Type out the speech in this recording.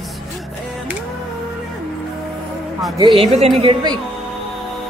हाँ यहीं पे देनी गेट पे ही।